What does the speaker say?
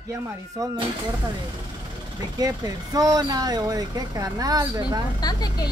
Aquí a Marisol, no importa de qué persona o de qué canal, ¿verdad? Lo importante es que